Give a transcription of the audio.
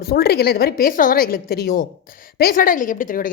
சொல்கிறீங்களே, இது மாதிரி பேசுனா தானே எங்களுக்கு தெரியும். பேசுனா எங்களுக்கு எப்படி தெரியும்?